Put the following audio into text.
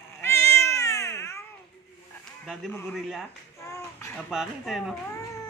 Daddy mo gorilla? Ah, pangit eh, no?